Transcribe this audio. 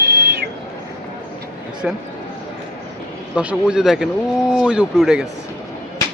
দেখছেন দর্শক, ওই যে দেখেন, ওই যে উপরে উঠে গেছে।